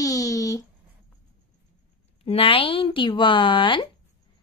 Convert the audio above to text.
91.